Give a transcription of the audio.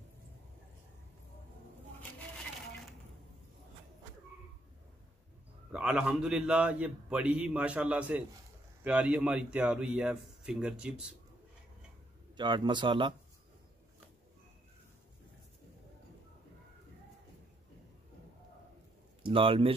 और अल्हम्दुलिल्लाह ये बड़ी ही माशाल्लाह से प्यारी हमारी तैयार हुई है फिंगर चिप्स। चाट मसाला, लाल मिर्च।